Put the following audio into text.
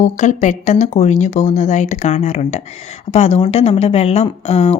പൂക്കൾ പെട്ടെന്ന് കൊഴിഞ്ഞു പോകുന്നതായിട്ട് കാണാറുണ്ട്. അപ്പോൾ അതുകൊണ്ട് നമ്മൾ വെള്ളം